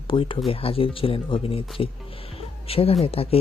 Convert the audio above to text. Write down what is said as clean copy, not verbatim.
বৈঠকে হাজির ছিলেন অভিনেত্রী। সেখানে তাকে।